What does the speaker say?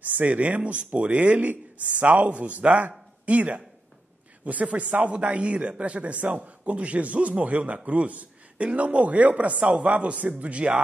Seremos por ele salvos da ira. Você foi salvo da ira. Preste atenção, quando Jesus morreu na cruz, ele não morreu para salvar você do diabo.